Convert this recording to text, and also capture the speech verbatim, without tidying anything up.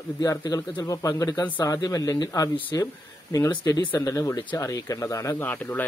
വിദ്യാർത്ഥികൾക്ക് ചിലപ്പോൾ പങ്കെടുക്കാൻ സാധ്യമല്ലെങ്കിൽ ആ വിഷയം നിങ്ങൾ സ്റ്റഡി സെന്ററിനെ വിളിച്ച് അറിയിക്കേണ്ടതാണ്. നാട്ടിലുള്ള.